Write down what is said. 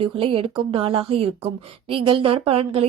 முடிவுகளை எடுக்கும் நாளாக இருக்கும். நீங்கள் நற்பலன்களை.